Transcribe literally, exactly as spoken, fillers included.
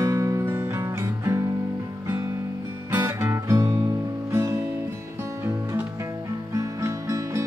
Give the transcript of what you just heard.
(no speech)